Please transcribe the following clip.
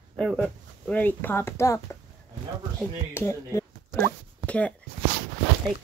Already popped up. I never sneezed.